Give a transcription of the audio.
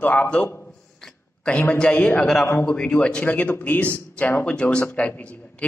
तो आप लोग कहीं मत जाइए। अगर आप लोगों को वीडियो अच्छी लगे तो प्लीज़ चैनल को जरूर सब्सक्राइब कीजिएगा, ठीक।